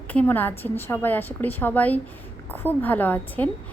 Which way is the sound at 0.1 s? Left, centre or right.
Centre.